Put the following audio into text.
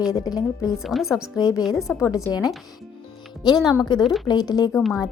ചെയ്തിട്ടില്ലെങ്കിൽ പ്ലീസ് ഒന്ന് സബ്സ്ക്രൈബ് ചെയ്ത് സപ്പോർട്ട് ചെയ്യണേ. ഇനി നമുക്കിതൊരു പ്ലേറ്റിലേക്ക് മാറ്റാം.